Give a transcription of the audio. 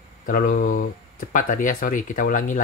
Terlalu cepat tadi ya, sorry. Kita ulangi.